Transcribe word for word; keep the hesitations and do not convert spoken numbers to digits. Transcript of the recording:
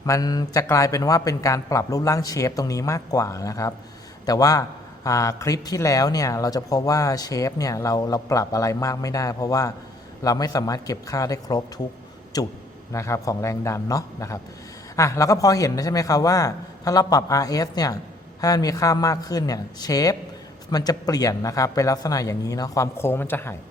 มันจะกลายเป็นว่าเป็นการปรับรูปร่าง shape ตรงนี้มากกว่านะครับ แต่ว่าอ่าคลิปที่แล้วเนี่ยเราจะพบว่า shape เนี่ยเราเราปรับอะไรมากไม่ได้ เพราะว่าเราไม่สามารถเก็บค่าได้ครบทุกจุดนะครับของแรงดันเนาะนะครับ อ่ะเราก็พอเห็นนะใช่ไหมครับว่าถ้าเราปรับ RS เนี่ยให้มันมีค่ามากขึ้นเนี่ย shape มันจะเปลี่ยนนะครับเป็นลักษณะอย่างนี้เนาะความโค้งมันจะหาย